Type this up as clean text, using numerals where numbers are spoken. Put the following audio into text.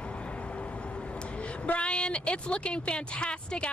Brian, it's looking fantastic.